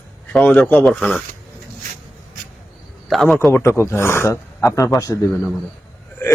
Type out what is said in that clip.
সমাজের কবরখানা। তা আমার কবরটা কোথায় উস্তাদ? আপনার পাশে দেবেন আমারে।